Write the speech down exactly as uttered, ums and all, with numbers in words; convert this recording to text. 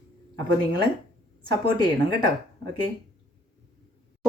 അപ്പോൾ നിങ്ങൾ സപ്പോർട്ട് ചെയ്യണം കേട്ടോ. ഓക്കെ.